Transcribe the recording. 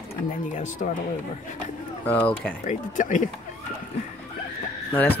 And then you got to start all over. Okay. Afraid to tell you. No, that's